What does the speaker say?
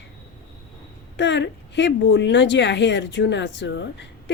तर हे बोलणं जे आहे अर्जुनाचं, ते.